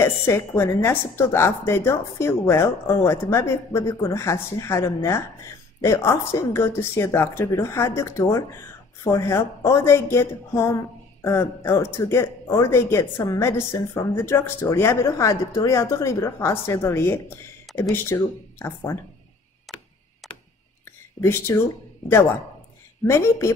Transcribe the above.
Sick, when الناس بتضعف، they don't feel well, or وقت ما بيكونوا حاسين حالهم مناح، they often go to see a doctor، بيروحوا على الدكتور، for help, or they get home or they get some medicine from the drugstore. يا بيروحوا على الدكتور يا دغري بيروحوا على الصيدلية بيشتروا، عفوا، بيشتروا دواء. Many people.